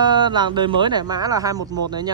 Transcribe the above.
Là đời mới này, mã là 211 này nha.